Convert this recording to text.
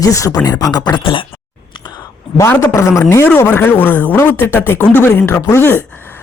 Register பண்ணியிருப்பாங்க படத்தில். பாரத பிரதமர் நேரு அவர்கள் ஒரு உணவு திட்டத்தை கொண்டு வருகின்ற பொழுது